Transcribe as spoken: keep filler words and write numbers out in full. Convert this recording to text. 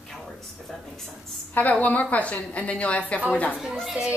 calories, if that makes sense. How about one more question, and then you'll ask after we're done. I was just gonna say.